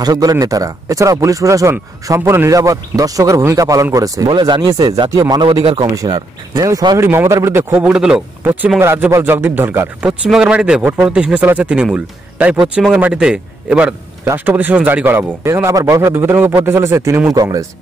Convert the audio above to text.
শাসক দলের নেতারা। এছাড়াও পুলিশ প্রশাসন সম্পূর্ণ নিরাপদ দর্শকের ভূমিকা পালন করেছে বলে জানিয়েছে জাতীয় মানবাধিকার কমিশনার। যেখানে সরাসরি মমতার বিরুদ্ধে ক্ষোভ উগড়ে দিল পশ্চিমবঙ্গের রাজ্যপাল জগদীপ ধনখড়। পশ্চিমবঙ্গের মাটিতে ভোট পরবর্তী হিংসা চালাচ্ছে তৃণমূল, তাই পশ্চিমবঙ্গের মাটিতে এবার রাষ্ট্রপতি শাসন জারি করাবো। এখানে আবার বড়সড় বিপদের মুখে পড়তে চলেছে তৃণমূল কংগ্রেস।